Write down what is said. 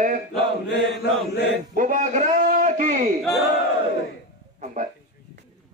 Long live, long live. Bubagra ki. Jai. Hambai.